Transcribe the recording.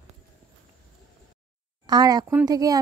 আর এখন থেকে।